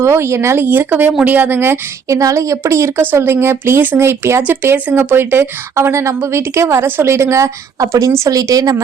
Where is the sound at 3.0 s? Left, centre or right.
Right.